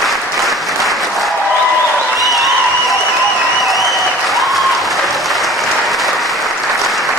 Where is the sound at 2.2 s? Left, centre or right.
Centre.